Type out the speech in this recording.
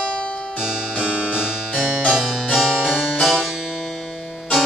(no speech)